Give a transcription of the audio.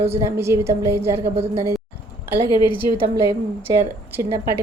రోజున మీ జీవితంలో ఏం జరగబోతుందనేది, అలాగే వీరి జీవితంలో ఏం చిన్నపాటి.